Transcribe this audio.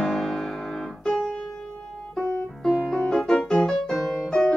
(no speech)